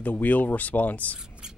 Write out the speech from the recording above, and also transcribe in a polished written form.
The wheel response.